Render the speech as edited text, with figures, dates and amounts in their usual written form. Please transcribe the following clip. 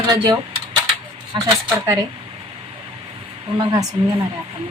सगळं जेव अशाच प्रकारे पूर्ण घासून घेणार आहे आपण.